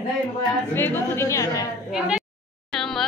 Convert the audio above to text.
मेरे को खुद ही नहीं आता है। हम।